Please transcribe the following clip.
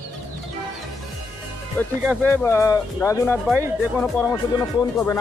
তো ঠিক আছে রাজুনাথ ভাই, যে কোনো পরামর্শের জন্য ফোন করবেন।